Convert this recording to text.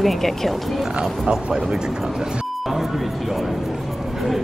Gonna get killed. I'll fight. It'll be good content. I'm gonna give you $2.